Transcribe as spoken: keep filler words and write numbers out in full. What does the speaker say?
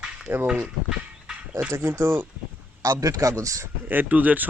এবং এটা কিন্তু আপডেট কাগজ। এ টু জেড।